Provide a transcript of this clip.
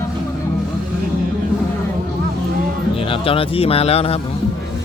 นี่นะครับเจ้าหน้าที่มาแล้วนะครับผม